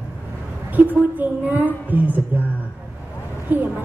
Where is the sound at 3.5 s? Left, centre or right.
Right.